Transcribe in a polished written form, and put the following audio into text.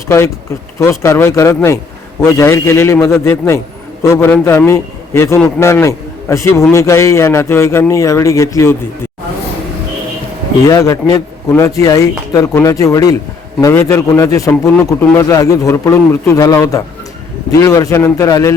ठोस कारवाई करत नाही व जाहीर केलेली मदत देत नाही, तोपर्यंत आम्ही येथून उठणार नाही, अशी भूमिकाही या नातेवाईकांनी यावेळी घेतली होती. या घटनेत कुणाची आई तर कुणाचे वडील नव्हे तर कुणाचे संपूर्ण कुटुंबाचा आगीत होरपळून मृत्यू झाला होता. 1.5 वर्षानंतर आलेल्या.